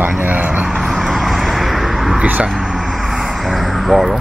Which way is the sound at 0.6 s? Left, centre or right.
Centre.